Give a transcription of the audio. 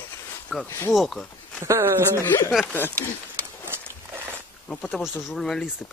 Как плохо. Ну, потому что журналисты.